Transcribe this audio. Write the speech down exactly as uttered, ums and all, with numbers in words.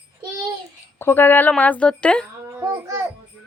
খোকা গেল মাছ ধরতে। খোকা।